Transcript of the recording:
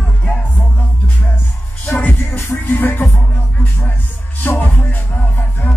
Roll up the best. Shorty getting freaky, make her roll up a dress. Show her player love, I done.